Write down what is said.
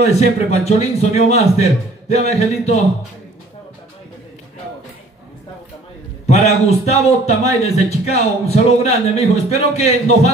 De siempre, Pancholín Sonido Master. Dígame, Angelito. Para Gustavo Tamay desde Chicago, un saludo grande, amigo. Espero que no falte.